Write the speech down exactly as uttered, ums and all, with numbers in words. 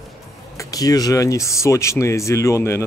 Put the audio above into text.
Какие же они сочные, зеленые.